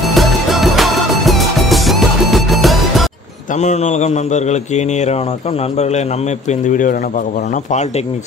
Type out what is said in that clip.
தமிழ் நூலகம் நண்பர்களுக்கு இனிய வணக்கம். நண்பர்களே, நம்ம இப்போ இந்த வீடியோவில் என்ன பார்க்க போகிறோம்னா, பாலிடெக்னிக்.